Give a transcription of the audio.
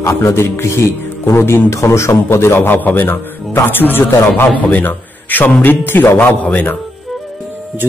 আপনাদের গৃহে কোনোদিন ধন সম্পদের অভাব হবে না, প্রাচুর্যতার অভাব হবে না, সমৃদ্ধির অভাব হবে না।